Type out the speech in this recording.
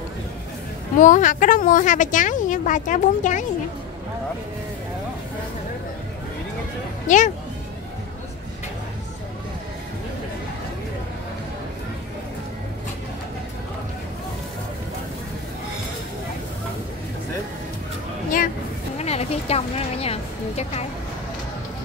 Mua hả? Cái đó mua hai ba trái, ba trái, bốn trái gì nha. Yeah. Yeah. Cái này là phía trong đó cả nhà, nhiều trái cây.